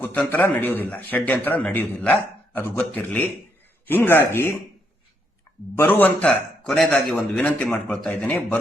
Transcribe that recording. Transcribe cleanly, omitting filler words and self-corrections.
ಕುತಂತ್ರ ನಡೆಯುವುದಿಲ್ಲ, ಷಡ್ಯಂತ್ರ ನಡೆಯುವುದಿಲ್ಲ, ಅದು ಗೊತ್ತಿರಲಿ. ಹಿಂಗಾಗಿ ಬರುವಂತ ಕೊನೆಯದಾಗಿ ಒಂದು ವಿನಂತಿ ಮಾಡ್ಕೊಳ್ತಾ ಇದ್ದೇನೆ.